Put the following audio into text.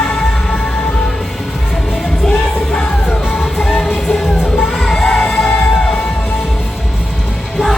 ฉันมีหน้าที่สักครั้งที่แม้ว่าเธอยังไม่ถึงจะมา